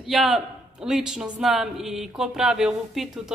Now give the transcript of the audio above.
Ja lično znam i ko pravi ovu pitu, to